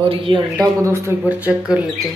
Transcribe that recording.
और ये अंडा को दोस्तों एक बार चेक कर लेते हैं।